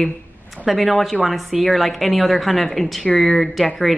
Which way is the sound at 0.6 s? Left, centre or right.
Centre.